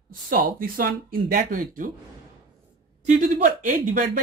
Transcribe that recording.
Solve this one in that way too. 3 to the power 8 divided by